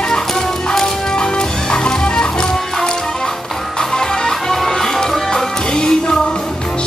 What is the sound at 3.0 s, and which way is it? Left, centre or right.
Music, centre.